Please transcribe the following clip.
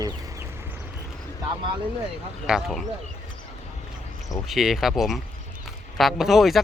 ติดตามมาเรื่อยๆครับ ครับผม โอเคครับผม ฝากเบอร์โทรอีกสัก